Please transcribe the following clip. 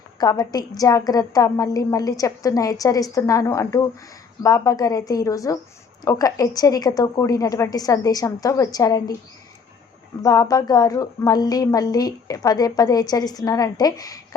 కాబట్టి జాగ్రత్త, మళ్ళీ మళ్ళీ చెప్తున్నా, హెచ్చరిస్తున్నాను అంటూ బాబాగారు అయితే ఈరోజు ఒక హెచ్చరికతో కూడినటువంటి సందేశంతో వచ్చారండి. బాబాగారు మళ్ళీ మళ్ళీ పదే పదే హెచ్చరిస్తున్నారంటే.